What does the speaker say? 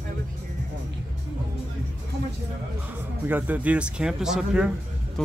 We got the Adidas campus up here.